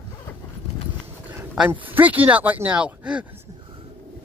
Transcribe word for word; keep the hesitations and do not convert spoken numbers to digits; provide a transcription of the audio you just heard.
I'm freaking out right now.